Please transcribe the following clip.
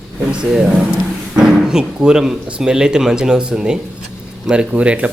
Friends, ఈ కూర smell అయితే మంచిగా వస్తుంది. మరి కూర ఎట్లా?